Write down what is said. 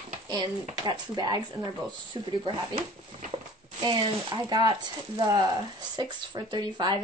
And got two bags, and they're both super duper heavy. And I got the 6 for 35.